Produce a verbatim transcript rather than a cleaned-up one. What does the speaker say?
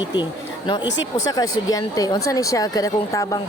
No, isip usa ka estudyante, unsa ni siya kadakong tabang?